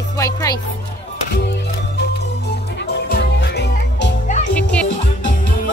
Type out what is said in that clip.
White rice. Chicken.